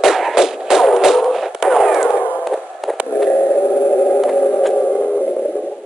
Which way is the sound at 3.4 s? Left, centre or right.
Left.